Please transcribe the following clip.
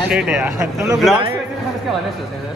Shit यार, तुम लोग व्लॉग्स वैसे भी इसके ऑनेस्ट होते हैं।